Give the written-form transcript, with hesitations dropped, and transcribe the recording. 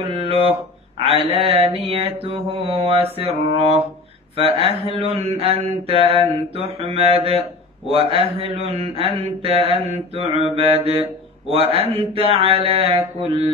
كله، علانيته وسره، فأهل أنت أن تحمد، وأهل أنت أن تعبد، وأنت على كل.